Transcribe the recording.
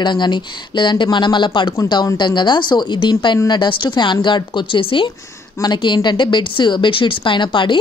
కానీ లేదంటే మనం అలా పడుకుంటూ ఉంటాం కదా. సో దీనిపైన ఉన్న డస్ట్ ఫ్యాన్ గార్డ్కి వచ్చేసి మనకి ఏంటంటే బెడ్షీట్స్ పైన పడి.